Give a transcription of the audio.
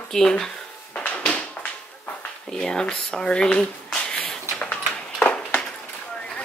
Yeah, I'm sorry.